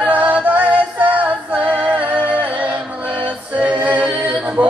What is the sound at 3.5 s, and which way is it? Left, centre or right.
A capella, right.